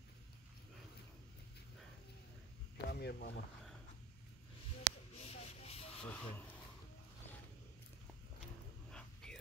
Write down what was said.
Come here, Mama. Okay.